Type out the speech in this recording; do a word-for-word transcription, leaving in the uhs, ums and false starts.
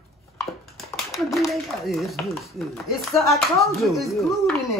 What glue they got? Yeah, it's glue. Yeah. It's uh, I told you, it's yeah. glued in there.